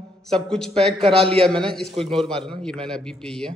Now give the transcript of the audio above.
सब कुछ पैक करा लिया मैंने, इसको इग्नोर मारना, ये मैंने अभी पी है।